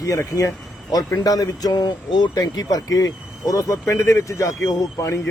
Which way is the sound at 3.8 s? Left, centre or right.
Left.